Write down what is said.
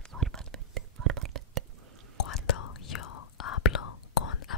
Formalmente, formalmente. Cuando yo hablo con